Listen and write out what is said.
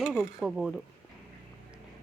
ರುಬ್ಕೋಬೋದು.